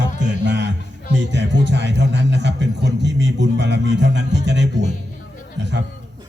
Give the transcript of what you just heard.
เกิดมามีแต่ผู้ชายเท่านั้นนะครับ เป็นคนที่มีบุญบารมีเท่านั้นที่จะได้บวช นะครับ